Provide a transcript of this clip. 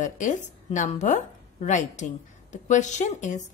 Is number writing. The question is,